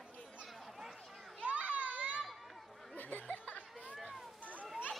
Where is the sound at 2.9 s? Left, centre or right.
Left.